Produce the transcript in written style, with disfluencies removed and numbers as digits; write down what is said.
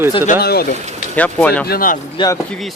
Це для народу. Це Я понял. для нас, для активістів.